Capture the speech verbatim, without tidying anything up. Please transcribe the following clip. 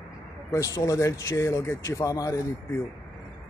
Quel sole del cielo che ci fa amare di più.